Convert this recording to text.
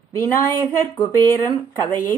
விநாயகர் குபேரன் கதையை.